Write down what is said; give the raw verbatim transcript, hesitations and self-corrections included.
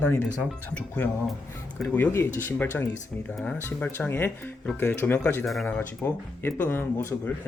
단이 돼서 참 좋고요. 그리고 여기에 이제 신발장이 있습니다. 신발장에 이렇게 조명까지 달아놔 가지고 예쁜 모습을.